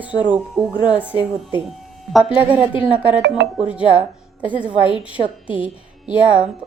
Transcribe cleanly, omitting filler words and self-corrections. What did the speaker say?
स्वरूप उग्र असे होते. आपल्या घरातील नकारात्मक ऊर्जा तसेच वाईट शक्ती या.